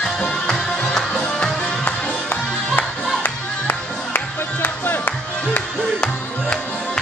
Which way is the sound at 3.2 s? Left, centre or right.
Left.